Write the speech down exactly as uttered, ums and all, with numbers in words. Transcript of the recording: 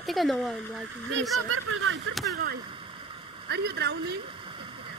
I think I know why I'm lagging. Hey, bro, purple guy, purple guy. Are you drowning?